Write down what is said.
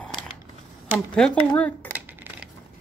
I'm Pickle Rick.